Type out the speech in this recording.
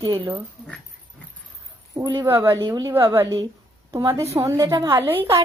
এলো। উলি বাবালি, উলি বাবালি, তোমাদের সন্ধেটা ভালোই।